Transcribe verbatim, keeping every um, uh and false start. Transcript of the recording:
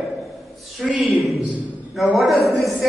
Streams. Now what does this say?